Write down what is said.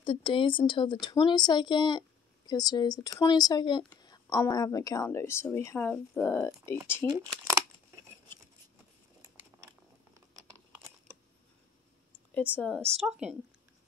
The days until the 22nd, because today is the 22nd, on my advent calendar. So we have the 18th. It's a stocking.